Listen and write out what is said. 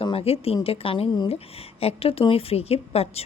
তোমাকে তিনটে কানের নিলে একটা তুমি ফ্রি গিফট পাচ্ছ।